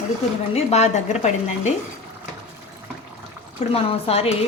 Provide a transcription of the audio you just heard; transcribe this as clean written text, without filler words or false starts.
ఉడుకుతుందండి, బాగా దగ్గర పడిందండి. ఇప్పుడు మనం ఒకసారి